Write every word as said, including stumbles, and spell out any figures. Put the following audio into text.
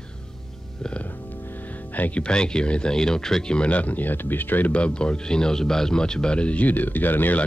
uh, hanky-panky or anything. You don't trick him or nothing. You have to be straight above board because he knows about as much about it as you do. He's got an ear like